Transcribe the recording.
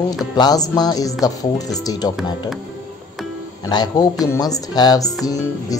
The plasma is the fourth state of matter, and I hope you must have seen this.